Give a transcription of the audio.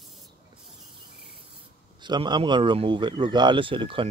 So I'm going to remove it regardless of the condition.